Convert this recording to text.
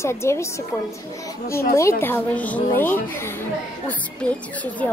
59 секунд. И мы должны успеть все сделать.